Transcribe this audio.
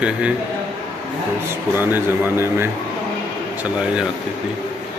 हैं तो उस पुराने ज़माने में चलाई जाती थी।